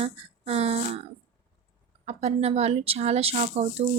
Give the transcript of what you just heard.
అపర్ణ వాళ్ళు చాలా షాక్ అవుతూ.